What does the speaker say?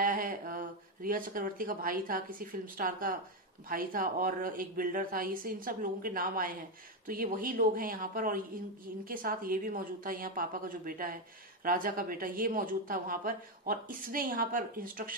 है रिया चक्रवर्ती का भाई था, किसी फिल्म स्टार का भाई था और एक बिल्डर था, ये इन सब लोगों के नाम आए हैं। तो ये वही लोग हैं यहाँ पर और इनके साथ ये भी मौजूद था, यहाँ पापा का जो बेटा है, राजा का बेटा, ये मौजूद था वहां पर। और इसने यहाँ पर इंस्ट्रक्शन।